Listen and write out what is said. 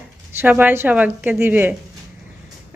সবাই সবাইকে দিবে।